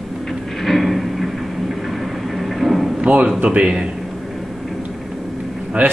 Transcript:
Molto bene.